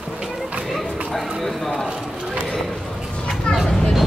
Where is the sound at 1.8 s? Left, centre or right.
Right.